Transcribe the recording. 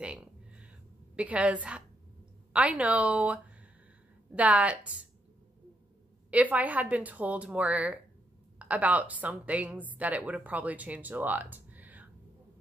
Because I know that if I had been told more about some things, that it would have probably changed a lot.